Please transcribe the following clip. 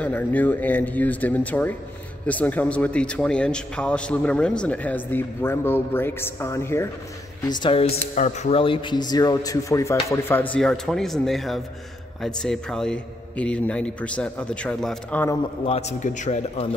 On our new and used inventory. This one comes with the 20-inch polished aluminum rims, and it has the Brembo brakes on here. These tires are Pirelli P0 245 45 ZR20s, and they have, I'd say, probably 80 to 90% of the tread left on them. Lots of good tread on